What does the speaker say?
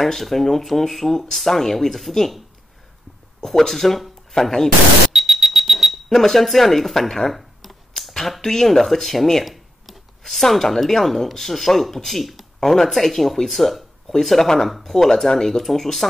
30分钟中枢上沿位置附近或支撑反弹一波。那么像这样的一个反弹，它对应的和前面上涨的量能是稍有不济，然后呢再进回撤，回撤的话呢破了这样的一个中枢上。